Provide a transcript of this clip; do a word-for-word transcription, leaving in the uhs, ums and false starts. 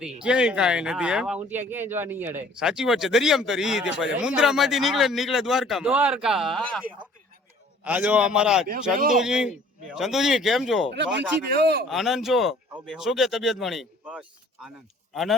ક્યાંય કાંઈ નથી એમ. આવા ઊંટિયા ક્યાંય જોવા નહીં અડે. સાચી વાત છે, દરિયામાં તરી ઈ તે પાછા મુંદ્રામાંથી નીકળે ને નીકળે દ્વારકામાં. દ્વારકા. આ જો અમારા ચંદુજી. ચંદુજી, કેમ છો? આનંદ છો? શું કે તબિયત પાણી? બસ આનંદ. આનંદ.